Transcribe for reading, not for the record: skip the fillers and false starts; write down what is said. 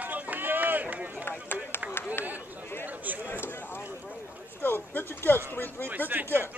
Let's go. Pitch and catch, 3-3. Pitch and catch.